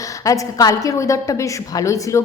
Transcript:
আজকে কালকের ওয়েদারটা বেশ ভালোই ছিল।